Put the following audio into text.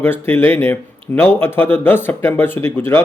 ઓગસ્ટથી લઈને 9 અથવા તો 10 સપ્ટેમ્બર સુધી ગુજરાત.